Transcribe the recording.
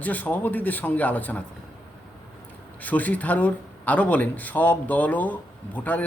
সভাপতিদের সঙ্গে আলোচনা করেন। শশী থারুর আরও বলেন, সব দল ও ভোটারের।